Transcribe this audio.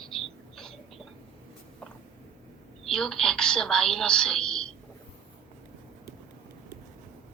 6x 마이너스 2.